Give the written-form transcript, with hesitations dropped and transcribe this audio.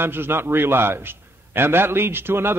Is not realized. And that leads to another.